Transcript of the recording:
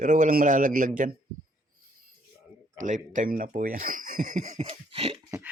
Pero walang malalaglag dyan. Lifetime na po yan.